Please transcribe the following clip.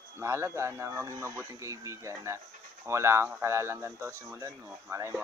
Mahalaga na maging mabuting kaibigan na kung wala kang kakilalang ganito, simulan mo. Malay mo.